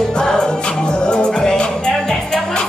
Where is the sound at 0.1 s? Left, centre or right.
Centre.